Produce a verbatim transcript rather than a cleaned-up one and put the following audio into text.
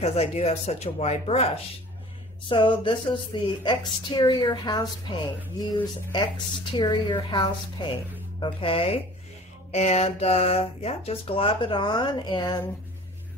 Because I do have such a wide brush. So this is the exterior house paint. Use exterior house paint, okay? And uh, yeah, just glob it on and